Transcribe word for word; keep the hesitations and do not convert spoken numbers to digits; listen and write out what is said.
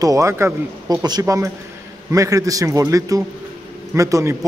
ΟΑΚΑ, όπως είπαμε, μέχρι τη συμβολή του με τον